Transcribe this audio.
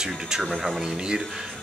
To determine how many you need.